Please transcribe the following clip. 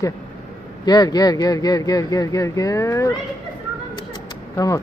Gel. Gel gel gel gel gel gel gel gel. Tamam.